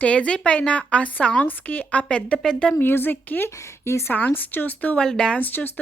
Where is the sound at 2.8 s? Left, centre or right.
Left.